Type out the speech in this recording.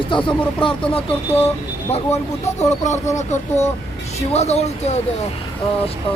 समोर प्रार्थना करतो, भगवान बुद्धाजवळ प्रार्थना करतो, शिवाजवळ.